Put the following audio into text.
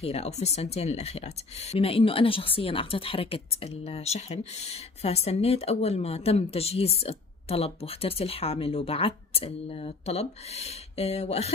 أو في السنتين الأخيرات. بما أنه أنا شخصيا أعطيت حركة الشحن، فاستنيت أول ما تم تجهيز الطلب واخترت الحامل وبعت الطلب، وأخذت.